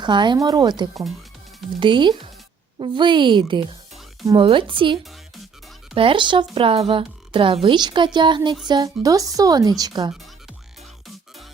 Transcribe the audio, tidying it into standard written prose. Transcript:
Дихаємо ротиком. Вдих, видих. Молодці. Перша вправа. Травичка тягнеться до сонечка.